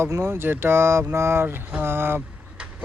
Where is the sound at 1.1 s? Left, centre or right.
Right.